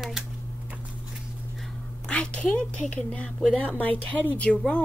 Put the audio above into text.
I can't take a nap without my Teddy Jerome.